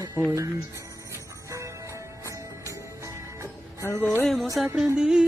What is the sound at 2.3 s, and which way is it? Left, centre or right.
Music, right.